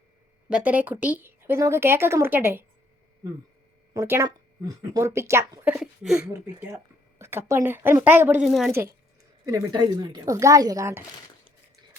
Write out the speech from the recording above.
Birthday കുട്ടി. അപ്പോൾ ഇത് നമുക്ക് കേക്കൊക്കെ മുറിക്കട്ടെ? മുറിക്കണം, മുറിപ്പിക്കാം. മുറിപ്പിക്കാം. കപ്പുണ്ട്. ഒരു മുട്ടായി പൊടി തിന്ന് കാണിച്ചേ. പിന്നെ മിഠായി തിന്ന് കാണിക്കാം. ഓ ഗായ്സ്, കാണട്ടെ.